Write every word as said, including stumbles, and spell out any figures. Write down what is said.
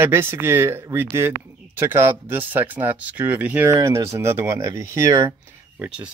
I basically redid, took out this hex nut screw over here, and there's another one over here, which is